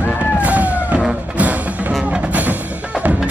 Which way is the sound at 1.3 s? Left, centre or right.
Right.